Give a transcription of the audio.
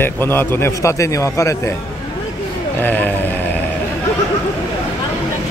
この後ね、二手に分かれて、